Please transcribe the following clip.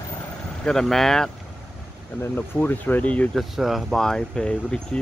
Get a mat, and then the food is ready. You just buy, pay. Really cheap.